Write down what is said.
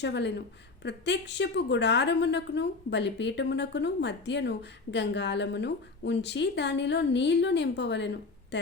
ఉంచవలెను. ప్రత్యక్షపు గుడారమునకును బలిపీఠమునకును మధ్యను గంగాళమును ఉంచి దానిలో నీళ్లు నింపవలెను.